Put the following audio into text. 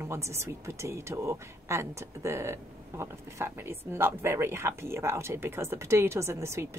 One's a sweet potato, and the one of the families not very happy about it because the potatoes and the sweet